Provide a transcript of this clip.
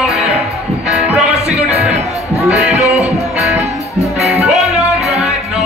Here. But I'm gonna sing this minute. We know. Hold on right now.